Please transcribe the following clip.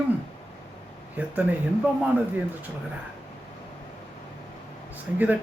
எத்தனை இன்பமானது என்று சொல்கிறார். சங்கீத.